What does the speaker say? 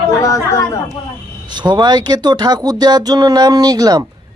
সবাইকে তো ঠাকুর দেওয়ার জন্য নাম নিগলাম।